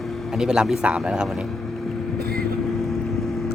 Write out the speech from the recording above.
อันนี้เป็นลำที่3แล้วนะครับวันนี้